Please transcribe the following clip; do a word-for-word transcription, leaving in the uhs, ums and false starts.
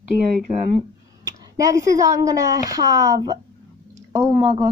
Deodorant. Next is I'm gonna have, oh my gosh.